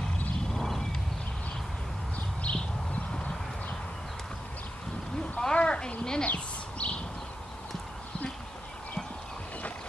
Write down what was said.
You are a menace.